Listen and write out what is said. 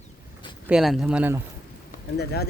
પહેલાના જમાનાનો. અંદર જા.